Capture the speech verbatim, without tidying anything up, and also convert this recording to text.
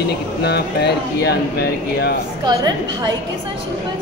ने कितना फेयर किया, अनफेयर किया? करण भाई के साथ शिल्पा।